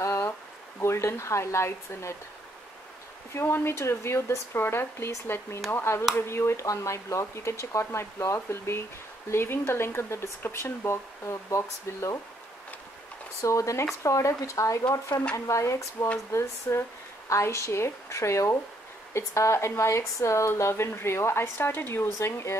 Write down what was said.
Golden highlights in it. If you want me to review this product, please let me know. I will review it on my blog. You can check out my blog. We'll be leaving the link in the description box below. So the next product which I got from NYX was this eye shade trio. It's a NYX Love in Rio. I started using it.